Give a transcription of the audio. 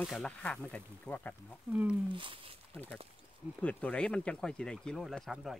มันก็ราคามันก็ดีกว่ากันเนาะ มันก็พืชตัวใดมันจังค่อยสิได้กิโลละ 300